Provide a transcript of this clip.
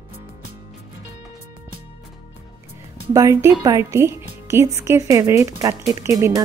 Birthday party kids के favourite cutlet के बिना।